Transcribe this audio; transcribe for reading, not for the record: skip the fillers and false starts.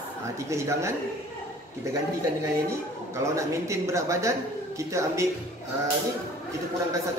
Tiga hidangan kita gantikan dengan yang ni. Kalau nak maintain berat badan, kita ambil ni, kita kurangkan satu.